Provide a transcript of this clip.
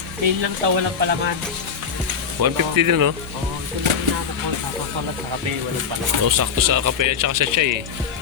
Plain lang to, walang palaman. 150 din, no? Oo, ito lang hinahanap ko. Sakto lang sa kape, walang palaman. Oh, sakto sa kape at saka sa chai eh.